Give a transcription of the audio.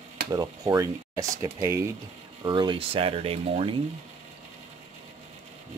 Little pouring escapade early Saturday morning.